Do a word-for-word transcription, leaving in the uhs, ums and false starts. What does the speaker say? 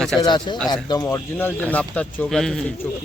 আচ্ছা, আচ্ছা, আচ্ছা। আছে, একদম অরিজিনাল যে নাপ্তার চোখ আছে সেই চোখ।